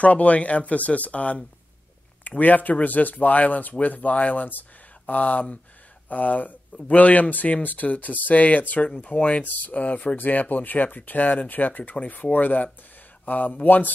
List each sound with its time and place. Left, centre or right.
0.0 s speech: left
8.8 s speech: left
9.4 s speech: left